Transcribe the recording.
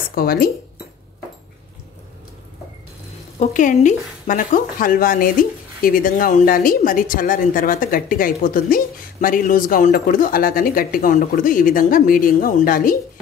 వేసుకోవాలి. ఓకే అండి, మనకు హల్వా అనేది ఈ విధంగా ఉండాలి. మరి చల్లారిన తర్వాత గట్టిగా అయిపోతుంది. మరి లూజ్గా ఉండకూడదు, అలాగని గట్టిగా ఉండకూడదు. ఈ విధంగా మీడియంగా ఉండాలి.